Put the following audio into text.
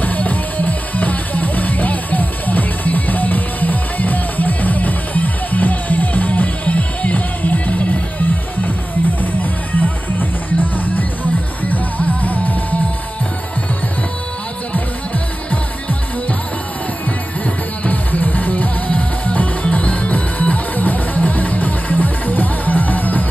आज.